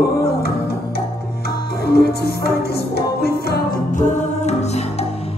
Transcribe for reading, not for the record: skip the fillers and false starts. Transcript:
I need to fight this war without weapons.